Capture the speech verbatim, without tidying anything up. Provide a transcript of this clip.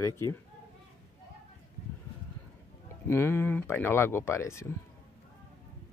Aqui. Hum, painel lagou, parece.